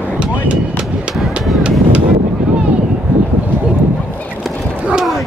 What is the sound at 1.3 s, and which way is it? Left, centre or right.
Run, right.